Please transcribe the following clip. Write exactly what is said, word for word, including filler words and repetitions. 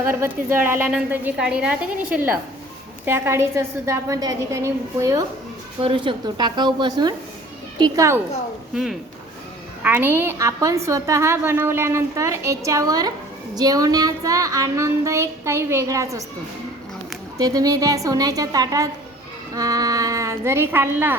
अगरबत्ती जळाल्यानंतर जी काडी राहते की नाही शिल्लक, त्या काडीचा सुद्धा आपण त्या ठिकाणी उपयोग करू शकतो. टाकाऊपासून टिकाऊ. हम्म. आणि आपण स्वतः बनवल्यानंतर याच्यावर जेवण्याचा आनंद एक काही वेगळाच असतो. ते तुम्ही त्या सोन्याच्या ताटात अं, जरी खाल्लं.